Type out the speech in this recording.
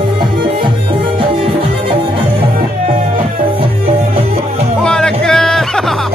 Waleke.